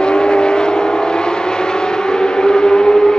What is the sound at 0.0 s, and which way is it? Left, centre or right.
Vehicle, left.